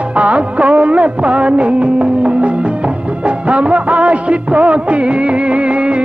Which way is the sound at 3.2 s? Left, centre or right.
Right.